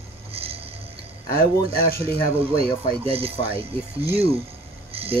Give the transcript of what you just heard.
I won't actually have a way of identifying if you did.